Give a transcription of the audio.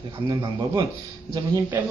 감는 방법은 환자분 힘 빼고.